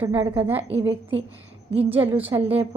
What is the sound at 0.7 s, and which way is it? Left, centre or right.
Speech, right.